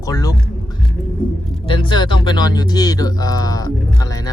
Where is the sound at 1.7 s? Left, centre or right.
Centre.